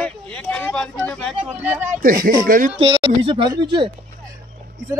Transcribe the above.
एक गरीब आदमी ने बैग तोड़ दिया। गरीब तेरा नीचे फेंक नीचे।